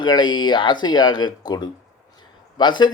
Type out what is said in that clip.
ஆசையாக கொடு. வசதி.